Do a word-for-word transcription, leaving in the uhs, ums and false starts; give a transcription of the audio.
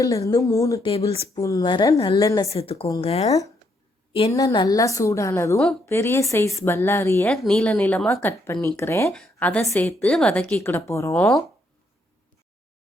இருந்து மூணு table spoon வரை நல்லெண்ணெய் சேர்த்துக்கோங்க. எண்ணெய் நல்லா சூடானதும் பெரிய சைஸ் பல்லாரியை நீள நீளமாக கட் பண்ணிக்கிறேன். அதை சேர்த்து வதக்கிக்கிட போகிறோம்.